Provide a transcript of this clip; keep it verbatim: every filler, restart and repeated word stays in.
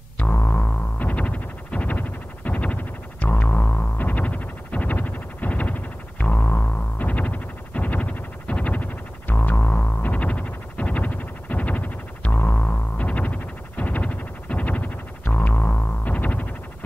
(no speech)